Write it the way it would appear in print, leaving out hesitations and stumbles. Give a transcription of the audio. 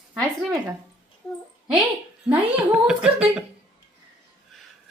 Ice cream आहे का? हे नाही, हो होच करते.